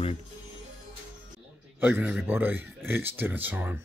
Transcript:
Evening everybody, it's dinner time.